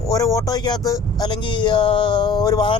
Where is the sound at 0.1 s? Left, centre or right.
Centre.